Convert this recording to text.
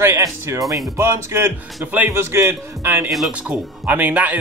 Straight S tier. I mean, the burn's good, the flavor's good, and it looks cool. I mean, that